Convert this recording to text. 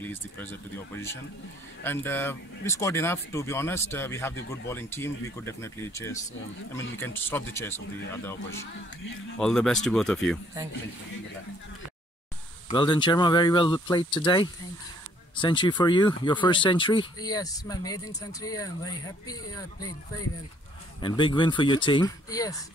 Release the pressure to the opposition. And we scored enough, to be honest. We have the good bowling team. We could definitely chase. I mean, we can stop the chase of the other opposition. All the best to both of you. Thank you. Well done, Sharma. Very well played today. Thank you. Century for you, your first century. Yes, my maiden century. I'm very happy. I played very well. And big win for your team. Yes.